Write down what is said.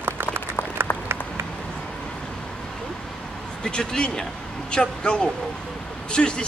Впечатления мчат галопом. Все здесь.